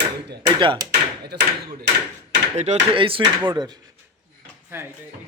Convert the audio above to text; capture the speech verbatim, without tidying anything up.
এইটা। এইটা। এটা সুইচ বোর্ডে। এটা হচ্ছে এই সুইচ বোর্ডের। হ্যাঁ, এটা।